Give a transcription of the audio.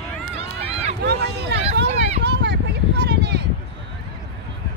Forward, Dylan, forward, forward. Put your foot in it.